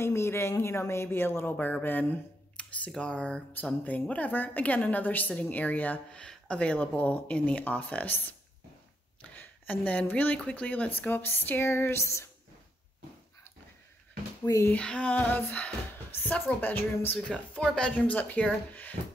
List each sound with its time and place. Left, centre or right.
0.0 s speech: left
2.9 s female singing: centre
3.8 s speech: left
14.4 s speech: left
14.8 s female singing: centre
16.1 s a sound: left
16.4 s speech: left
17.3 s female singing: centre
17.9 s speech: left